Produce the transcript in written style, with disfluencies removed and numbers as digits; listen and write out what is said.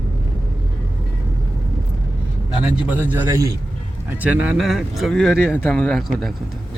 नानांची बसायची जागा ही. अच्छा, नाना कविवरी. थांब, दाखव दाखवतो.